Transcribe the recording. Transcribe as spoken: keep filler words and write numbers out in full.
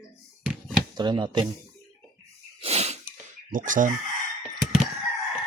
Try natin buksan.